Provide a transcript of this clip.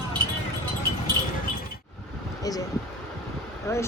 এই যে এবার।